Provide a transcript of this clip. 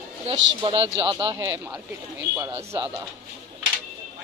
Rush बड़ा ज़्यादा है मार्केट में, बड़ा ज़्यादा।